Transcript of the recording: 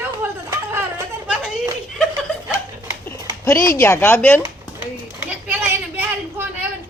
એવું બોલતો હતો, હારું, હારું, અત્યારે પાછા ઈ ફરી ગયા કા બેન? એક પેલા એને બેહાડીને ફોન આવ્યો ને.